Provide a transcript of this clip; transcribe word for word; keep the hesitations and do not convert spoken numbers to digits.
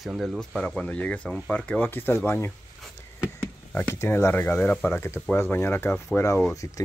De luz para cuando llegues a un parque. Oh, aquí está el baño. Aquí tiene la regadera para que te puedas bañar acá afuera o si.